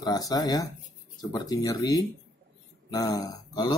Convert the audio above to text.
Terasa ya, seperti nyeri. Nah, kalau